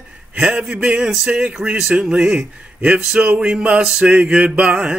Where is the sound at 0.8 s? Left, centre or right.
Centre.